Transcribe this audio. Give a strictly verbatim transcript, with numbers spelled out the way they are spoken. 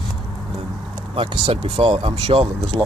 Um, like I said before, I'm sure that there's lots.